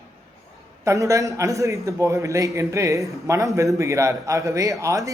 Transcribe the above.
தன்னுடன் அனுசரித்து போகவில்லை என்று மனம் வெதும்புகிறார். ஆகவே ஆதி